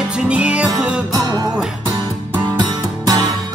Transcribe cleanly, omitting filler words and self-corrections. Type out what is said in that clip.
Tenir debout.